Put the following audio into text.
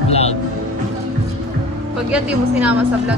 Vlog. Pag yan, di mo sinama sa vlog.